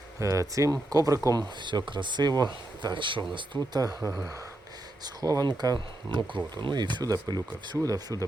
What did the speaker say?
Цим ковриком, все красиво. Так, що у нас тут? Ага. Схованка, ну круто. Ну і всюди пилюка, всюди, всюди.